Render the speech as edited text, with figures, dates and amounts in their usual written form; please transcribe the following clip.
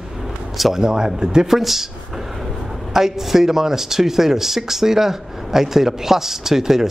So I know I have the difference. 8 theta minus 2 theta is 6 theta. 8 theta plus 2 theta is